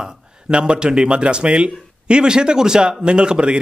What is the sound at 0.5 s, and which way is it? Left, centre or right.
Speech, right.